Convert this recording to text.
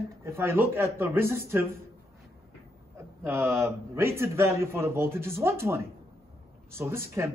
If I look at the resistive rated value for the voltage is 120. So this can